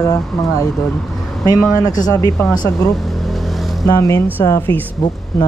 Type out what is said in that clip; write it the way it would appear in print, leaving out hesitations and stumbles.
Mga idol. May mga nagsasabi pa nga sa group namin sa Facebook na.